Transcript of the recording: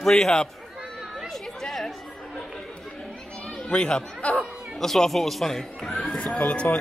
Rehab. She's dead. Rehab. Oh. That's what I thought was funny. Different colour tight.